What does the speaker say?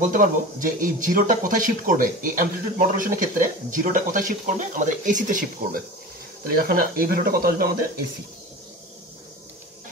বলতে পারবো যে এই জিরোটা কোথায় শিফট করবে? এই অ্যামপ্লিটিউড মডুলেশনের ক্ষেত্রে জিরোটা কোথায় শিফট করবে? আমাদের এসিতে শিফট করবে। তাহলে এখানে এই ভ্যালুটা কত আসবে আমাদের? এসি।